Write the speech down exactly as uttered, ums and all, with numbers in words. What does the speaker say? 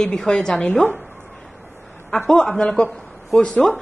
এই বিষয়ে জানিলোঁ। আকৌ আপোনালোকক কৈছোঁ।